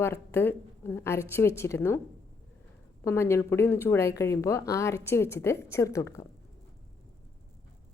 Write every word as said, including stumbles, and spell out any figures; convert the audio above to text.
വറുത്ത് അരച്ച് വെച്ചിരുന്നു. അപ്പോൾ മഞ്ഞൾപ്പൊടി ഒന്ന് ചൂടായി കഴിയുമ്പോൾ ആ അരച്ച് വെച്ചത് ചേർത്ത് കൊടുക്കാം.